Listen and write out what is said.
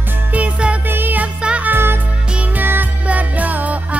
Di setiap saat ingat berdoa.